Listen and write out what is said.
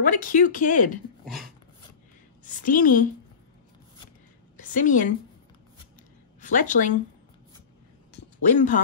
What a cute kid. Steenie. Simeon. Fletchling. Wimpod.